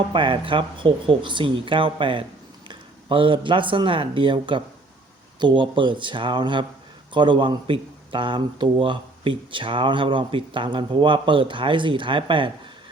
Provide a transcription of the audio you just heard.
8ครับ 66498 เปิดลักษณะเดียวกับ ตัวเปิดเช้านะครับ ก็ระวังปิดตามตัวปิดเช้านะครับระวังปิดตามกันเพราะว่าเปิดท้าย 4 ท้าย 8